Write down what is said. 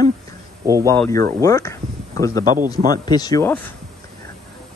Or while you're at work, because the bubbles might piss you off.